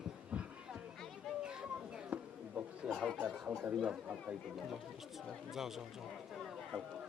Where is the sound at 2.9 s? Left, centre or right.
Centre.